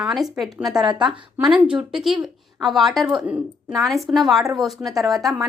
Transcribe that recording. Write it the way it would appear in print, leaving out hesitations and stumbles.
నానేసి పెట్టుకున్న తర్వాత మనం జుట్టుకి ఆ వాటర్ నానేసుకున్న వాటర్ పోసుకున్న తర్వాత.